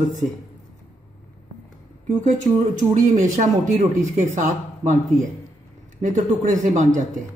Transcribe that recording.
से, क्योंकि चूड़ी हमेशा मोटी रोटी के साथ बांधती है, नहीं तो टुकड़े से बांध जाते हैं।